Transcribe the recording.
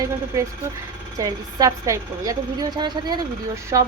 আইকনটি প্রেস করে চ্যানেলটি সাবস্ক্রাইব করো, যাতে ভিডিও ছাড়ার সাথে সাথে ভিডিও সব।